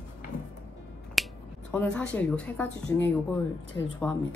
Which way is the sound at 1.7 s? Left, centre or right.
Centre.